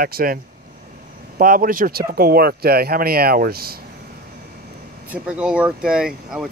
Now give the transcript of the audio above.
Jackson. Bob, what is your typical work day? How many hours? Typical work day, I would